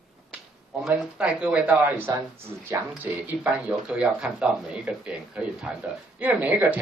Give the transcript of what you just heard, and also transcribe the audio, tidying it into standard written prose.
我们带各位到阿里山，只讲解一般游客要看到每一个点可以谈的，因为每一个。